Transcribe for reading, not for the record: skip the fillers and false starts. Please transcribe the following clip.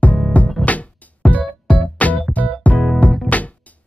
(no speech)